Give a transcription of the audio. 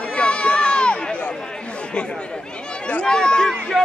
Walk it.